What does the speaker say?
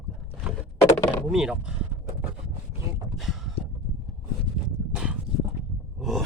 แต่บ่มีดอก โอ้